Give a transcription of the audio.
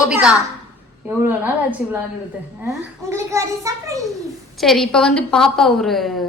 கோபிகா, எவ்வளோ நாள் ஆச்சு விளாக் எடுத்து? ஆ? உங்களுக்கு ஒரு சர்ப்ரைஸ். சரி, இப்போ வந்து பாப்பா ஒரு